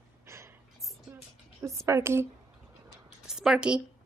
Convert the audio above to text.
Sparky. Sparky.